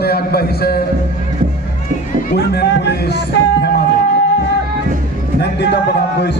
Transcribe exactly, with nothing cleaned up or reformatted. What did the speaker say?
আগবাঢ়িছে women police Dhemaji, নেতৃত্ব প্ৰদান কৰিছে।